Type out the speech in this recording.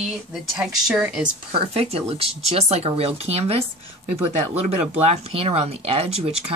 The texture is perfect. It looks just like a real canvas. We put that little bit of black paint around the edge, which kind